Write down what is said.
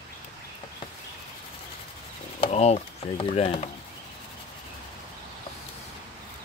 Off, shake it down.